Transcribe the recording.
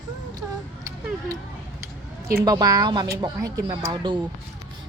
กินเบาๆมามีบอกให้กินเบาๆดู